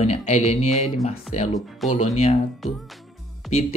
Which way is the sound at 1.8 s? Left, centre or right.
Centre.